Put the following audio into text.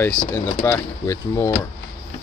In the back with more.